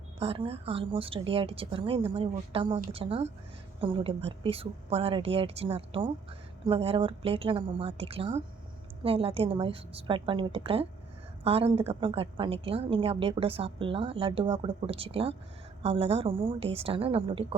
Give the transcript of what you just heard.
பாருங்கள், almost ready ஆகிடுச்சு பாருங்கள். இந்த மாதிரி ஒட்டாமல் வந்துச்சுன்னா நம்மளுடைய பர்பி சூப்பராக ரெடி ஆகிடுச்சுன்னு அர்த்தம். நம்ம வேறு ஒரு பிளேட்டில் நம்ம மாற்றிக்கலாம். நான் எல்லாத்தையும் இந்த மாதிரி ஸ்ப்ரெட் பண்ணி விட்டுக்கிறேன். ஆறுனதுக்கப்புறம் கட் பண்ணிக்கலாம். நீங்கள் அப்படியே கூட சாப்பிட்லாம், லட்டுவாக கூட பிடிச்சிக்கலாம். அவ்வளோதான், ரொம்பவும் டேஸ்ட்டான நம்மளுடைய.